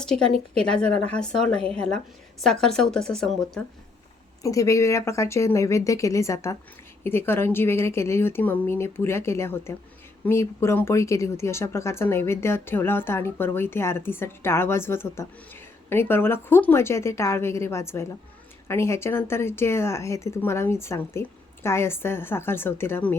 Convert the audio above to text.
ठिकाणी केला जाणारा हा सण आहे, ह्याला साखर चौथ असं संबोधतात. इथे वेगवेगळ्या प्रकारचे नैवेद्य केले जातात. इथे करंजी वगैरे केलेली होती, मम्मीने पुऱ्या केल्या होत्या, मी पुरणपोळी केली होती. अशा प्रकारचा नैवेद्य ठेवला होता. आणि पर्व इथे आरतीसाठी टाळ वाजवत होता आणि पर्वला खूप मजा येते टाळ वगैरे वाजवायला. आणि ह्याच्यानंतर जे आहे ते तुम्हाला मी सांगते काय असतं साखर चौथीला.